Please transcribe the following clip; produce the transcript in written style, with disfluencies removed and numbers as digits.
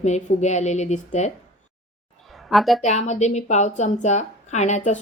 म्हणजे फुगे आलेले दिसत आहेत. आता त्यामध्ये मी पाव चमचा खाण्याचा.